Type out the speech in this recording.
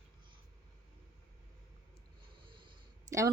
এমন।